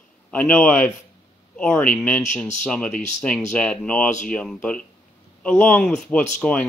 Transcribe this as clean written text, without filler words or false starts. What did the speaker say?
I know I've already mentioned some of these things ad nauseum, but along with what's going